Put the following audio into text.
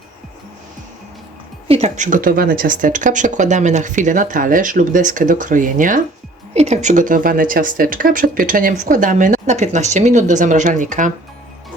I tak przygotowane ciasteczka przekładamy na chwilę na talerz lub deskę do krojenia. I tak przygotowane ciasteczka przed pieczeniem wkładamy na 15 minut do zamrażalnika.